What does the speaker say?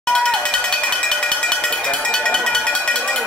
Defensive end.